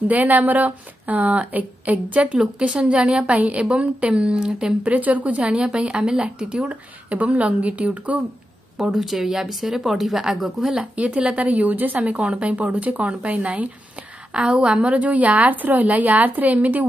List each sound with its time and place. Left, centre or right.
0.1 s a woman's voice: right; by 4.7 s centre
4.8 s a woman's voice: right
8.7 s a woman's voice: centre
10.8 s a woman's voice: right